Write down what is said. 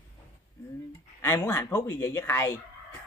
Ừ. Ai muốn hạnh phúc thì về với thầy.